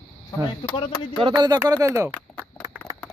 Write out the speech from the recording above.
সবাই একটু করতালি দিয়ে। করতালি দাও, করতালি দাও।